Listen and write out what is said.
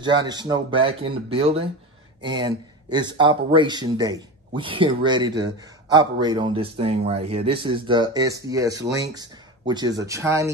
Johnny Snow back in the building, and it's operation day. We get ready to operate on this thing right here. This is the SDSLinx, which is a